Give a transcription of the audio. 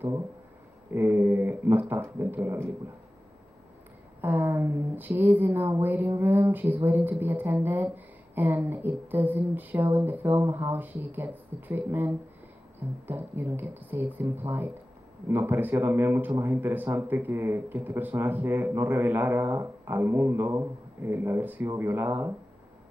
No está dentro de la película. She is in a waiting room, she's waiting to be attended, and it doesn't show in the film how she gets the treatment, and that you don't get to see, it's implied. Nos parecía también mucho más interesante que este personaje no revelara al mundo el haber sido violada.